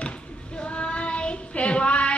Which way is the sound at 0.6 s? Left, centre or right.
Left.